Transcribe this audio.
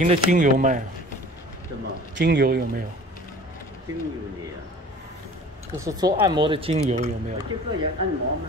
您的精油卖啊？什么？精油有没有？精油你啊？就是做按摩的精油有没有？这个也按摩吗？